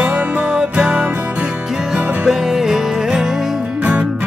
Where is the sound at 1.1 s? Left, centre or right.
Right.